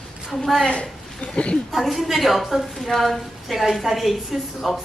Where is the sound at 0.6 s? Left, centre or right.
Left.